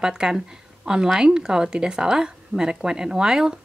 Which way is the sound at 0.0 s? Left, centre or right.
Centre.